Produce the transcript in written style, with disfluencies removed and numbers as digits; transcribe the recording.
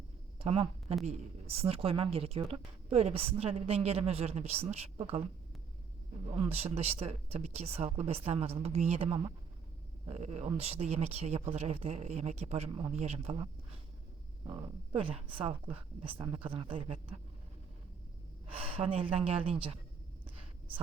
Tamam, hani bir sınır koymam gerekiyordu. Böyle bir sınır, hani bir dengeleme üzerine bir sınır. Bakalım. Onun dışında işte tabii ki sağlıklı beslenme adına bugün yedim ama onun dışında yemek yapılır, evde yemek yaparım, onu yerim falan. Böyle sağlıklı beslenmek adına da elbette. Hani elden geldiğince.